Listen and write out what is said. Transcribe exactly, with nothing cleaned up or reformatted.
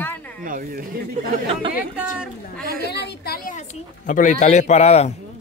No, vida. También la de Italia es así. No, pero la Italia es parada.